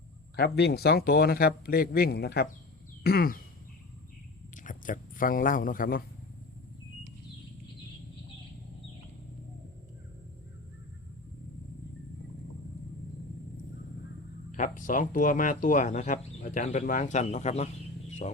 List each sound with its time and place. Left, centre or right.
0.3 s speech: left
3.0 s a sound: left
4.5 s a man's voice: left
14.5 s speech: left